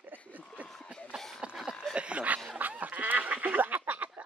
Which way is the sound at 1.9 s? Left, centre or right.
Right.